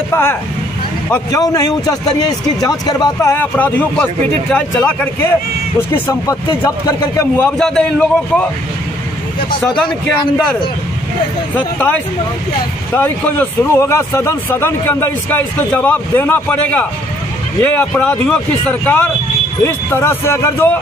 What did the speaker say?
है और क्यों नहीं उच्च स्तरीय इसकी जांच करवाता है? अपराधियों को स्पीडी ट्रायल चला करके उसकी संपत्ति जब्त कर करके मुआवजा दे इन लोगों को। सदन के अंदर 27 तारीख को जो शुरू होगा सदन, सदन के अंदर इसको जवाब देना पड़ेगा। ये अपराधियों की सरकार इस तरह से अगर जो।